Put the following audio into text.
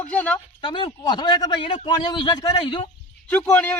છે ને. તમે વાંધો એ કે ભાઈ એને કોણ વિશ્વાસ કરે હીરો? શું કોણ?